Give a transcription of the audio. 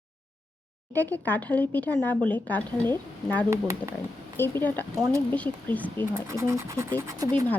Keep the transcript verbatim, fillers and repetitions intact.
এটাকে কাঁঠালের পিঠা না বলে কাঁঠালের নাড়ু বলতে পারেন। এই পিঠাটা অনেক বেশি ক্রিস্পি হয় এবং খেতে খুবই ভালো।